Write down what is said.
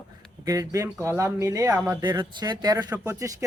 Grade beam column মিলে আমাদের হচ্ছে 1325।